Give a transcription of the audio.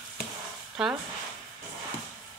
Tá?